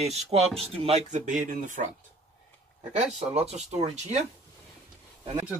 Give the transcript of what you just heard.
squabs to make the bed in the front. Okay, so lots of storage here. And then to